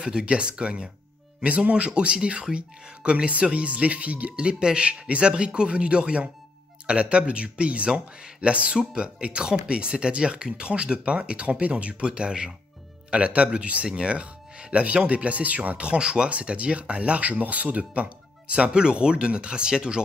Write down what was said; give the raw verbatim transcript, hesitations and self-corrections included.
De Gascogne. Mais on mange aussi des fruits, comme les cerises, les figues, les pêches, les abricots venus d'Orient. À la table du paysan, la soupe est trempée, c'est-à-dire qu'une tranche de pain est trempée dans du potage. À la table du seigneur, la viande est placée sur un tranchoir, c'est-à-dire un large morceau de pain. C'est un peu le rôle de notre assiette aujourd'hui.